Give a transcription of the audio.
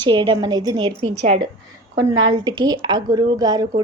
చేయడం అనేది నేర్పించాడు. కొన్నాళ్ళకి ఆ గురువు గారు కూడా.